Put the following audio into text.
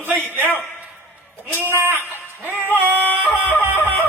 ซะอีกแล้ว นะโม